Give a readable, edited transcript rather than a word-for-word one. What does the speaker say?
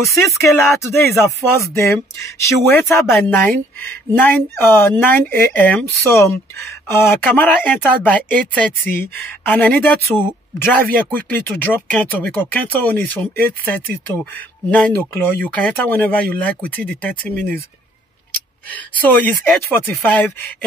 See Skela, today is her first day. She will enter by 9 a.m. So Kamara entered by 8:30, and I needed to drive here quickly to drop Kento because Kento only is from 8:30 to 9 o'clock. You can enter whenever you like within the 30 minutes. So it's 8:45.